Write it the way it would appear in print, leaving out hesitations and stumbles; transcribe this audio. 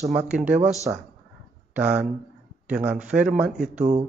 Semakin dewasa, dan dengan firman itu.